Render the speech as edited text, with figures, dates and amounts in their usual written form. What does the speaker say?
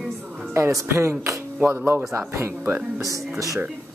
And it's pink. Well, the logo's not pink, but this is the shirt.